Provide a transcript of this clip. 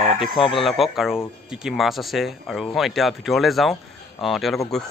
দেখুৱাওঁ আপোনালোকক আৰু কি কি মাছ আছে। আৰু এতিয়া ভিতৰলৈ যাওঁ, তেওঁলোকক গৈ।